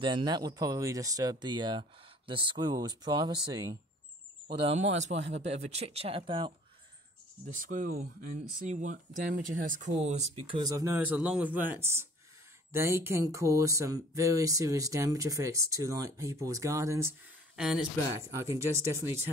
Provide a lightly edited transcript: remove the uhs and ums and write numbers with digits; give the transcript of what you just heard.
Then that would probably disturb the squirrel's privacy. Although I might as well have a bit of a chit chat about the squirrel and see what damage it has caused, because I've noticed along with rats, they can cause some very serious damage effects to like people's gardens, and it's back. I can just definitely tell.